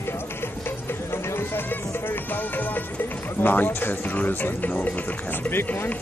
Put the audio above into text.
Night has risen over the camp.